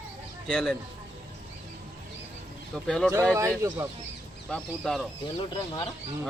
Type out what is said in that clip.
Challenge. તો પહેલો try છે. બાપુ. બાપુ, તારો. પહેલો ટ્રાય મારો.